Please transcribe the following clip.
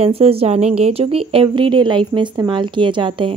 Tenses जानेंगे जो कि एवरीडे लाइफ में इस्तेमाल किए जाते हैं।